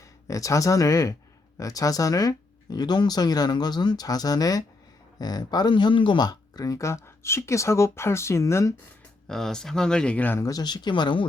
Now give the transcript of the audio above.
자산을 유동성이라는 것은 자산의 빠른 현금화, 그러니까 쉽게 사고 팔 수 있는 상황을 얘기를 하는 거죠. 쉽게 말하면.